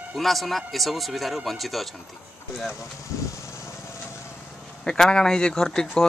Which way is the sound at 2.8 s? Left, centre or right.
Left.